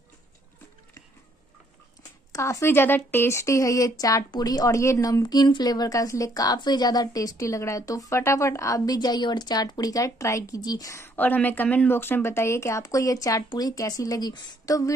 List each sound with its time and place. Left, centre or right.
2.3 s a woman's voice: left
2.7 s speech: left
5.2 s a woman's voice: left
8.2 s a woman's voice: left
10.6 s speech: left
11.1 s a woman's voice: left